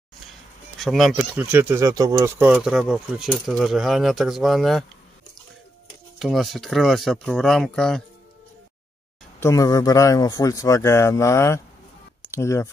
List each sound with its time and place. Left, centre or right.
0.7 s speech: centre
6.1 s speech: centre
9.4 s speech: centre
12.2 s clicking: centre